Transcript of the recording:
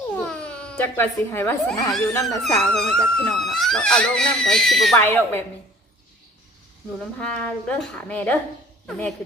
จักว่าสิให้วาสนาอยู่นำน้าสาวเพิ่นมาจักพี่น้องเนาะ เราเอาลงนำก็สิบ่ไหวดอกแบบนี้ อยู่นำพาลูกเด้อ หาแม่เด้อ แม่ขึ้น